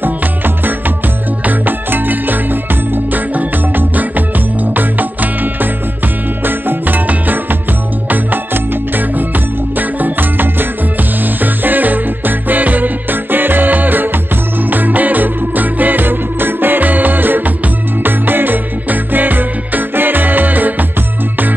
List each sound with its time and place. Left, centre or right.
1.4 s music: right
9.8 s music: right